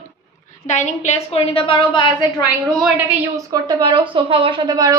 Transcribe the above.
Dining place করে নিতে পারো বা as a drawing রুমও এটাকে ইউজ করতে পারো, সোফা বসাতে পারো।